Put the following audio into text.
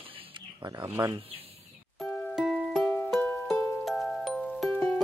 Aman-aman.